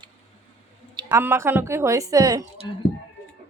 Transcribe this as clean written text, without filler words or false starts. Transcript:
আম্মা খানো কি হয়েছে?